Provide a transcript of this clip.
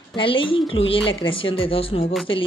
La ley incluye la creación de dos nuevos delitos.